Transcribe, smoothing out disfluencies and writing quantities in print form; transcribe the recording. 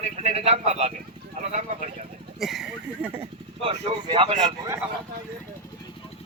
ઠંડીને ગામમાં ભાગે. હાલો, ગામમાં ભરી જાવ. તો જો આમ જ હાલતું હે.